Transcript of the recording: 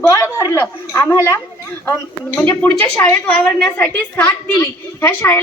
बळ भरलं आम्हाला, म्हणजे पुढच्या शाळेत वावरण्यासाठी साथ दिली. ह्या शाळेला.